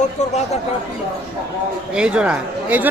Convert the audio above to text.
এই জোড়া।